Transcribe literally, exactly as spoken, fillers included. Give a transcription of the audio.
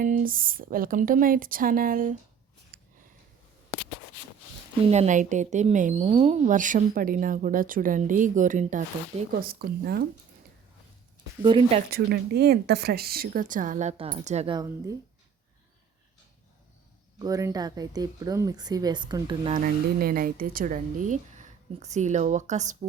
Friends, welcome to my channel. నిన్న night అయితే మేము వర్షం పడినా కూడా చూడండి గోరింటాకు అయితే కోసుకున్నాం. గోరింటాకు చూడండి ఎంత ఫ్రెష్గా చాలా తాజాగా ఉంది. గోరింటాకు అయితే ఇప్పుడు మిక్సీ వేసుకుంటున్నానండి నేనైతే. చూడండి మిక్సీలో ఒక స్పూన్.